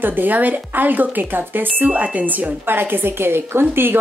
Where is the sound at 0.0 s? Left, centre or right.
Right.